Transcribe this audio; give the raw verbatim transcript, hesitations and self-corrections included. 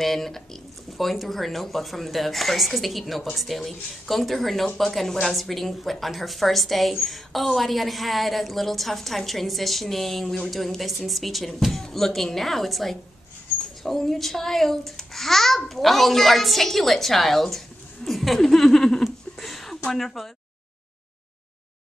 Going through her notebook from the first, because they keep notebooks daily, going through her notebook and what I was reading on her first day, oh, Adiana had a little tough time transitioning. We were doing this in speech, and looking now, it's like, a whole new child. Oh, boy, A whole new articulate child. Wonderful.